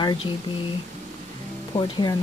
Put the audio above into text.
RGB port here on